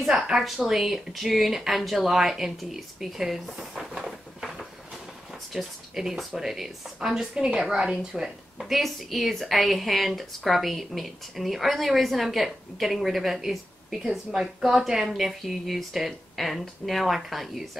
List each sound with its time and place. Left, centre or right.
0.0 s a woman's voice: centre
8.1 s a woman's voice: centre